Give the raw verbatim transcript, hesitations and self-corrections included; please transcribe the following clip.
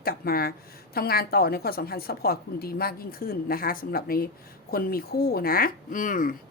กลับมาทำงานต่อในความสัมพันธ์ support คุณดีมากยิ่งขึ้นนะคะสำหรับในคนมีคู่นะ อืม